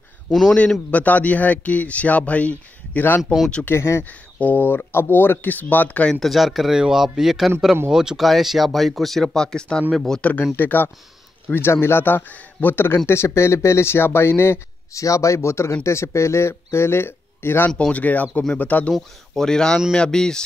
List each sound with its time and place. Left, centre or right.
0.3 s speech: centre
0.9 s a man's voice: centre
3.6 s speech: left
4.0 s a man's voice: left
6.1 s speech: centre
10.5 s a man's voice: left
17.7 s a man's voice: centre
18.9 s speech: centre